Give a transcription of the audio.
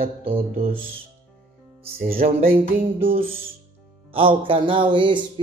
A todos. Sejam bem-vindos ao canal.